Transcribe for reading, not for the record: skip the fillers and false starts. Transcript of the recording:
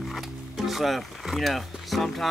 So, you know, sometimes.